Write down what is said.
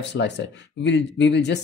Slicer. We will just